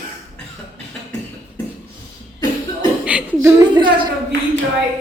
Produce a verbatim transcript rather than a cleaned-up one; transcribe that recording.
সুন্দর তো বিট হয়।